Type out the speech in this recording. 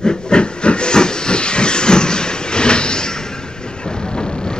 (no speech)